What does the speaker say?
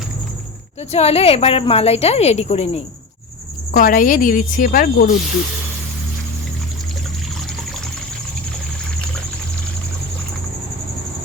তো চলো এবার মালাইটা রেডি করে নেই। কড়াইয়ে দিয়ে দিচ্ছি এবার গরুর দুধ।